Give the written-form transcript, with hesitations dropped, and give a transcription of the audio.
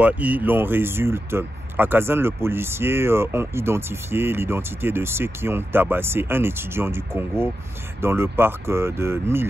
Il en résulte. À Kazan, le policier ont identifié l'identité de ceux qui ont tabassé un étudiant du Congo dans le parc de